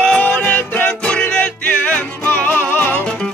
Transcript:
Con el transcurrir del tiempo.